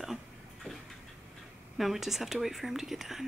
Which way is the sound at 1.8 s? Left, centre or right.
Centre.